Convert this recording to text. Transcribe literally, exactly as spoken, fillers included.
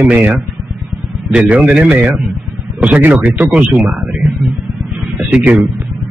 Nemea, del león de Nemea, o sea que lo gestó con su madre. Así que.